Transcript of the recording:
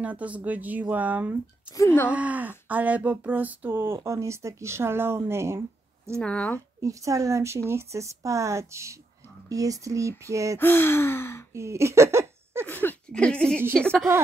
Na to zgodziłam. No. Ale po prostu on jest taki szalony. No. I wcale nam się nie chce spać. I jest lipiec. I nie chce ci się spać.